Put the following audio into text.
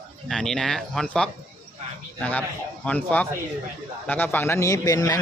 นี้นะฮะ horned frog นะครับ horned frog แล้วก็ฝั่งด้านนี้เป็นแมง